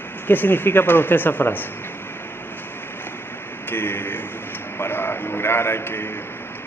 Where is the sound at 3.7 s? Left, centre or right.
Left.